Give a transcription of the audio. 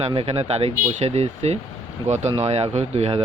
আমি এখানে তারিখ বসিয়ে দিচ্ছি, গত 9 আগস্ট 2000।